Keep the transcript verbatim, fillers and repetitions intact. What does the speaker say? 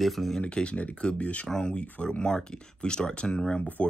Definitely an indication that it could be a strong week for the market if we start turning around before.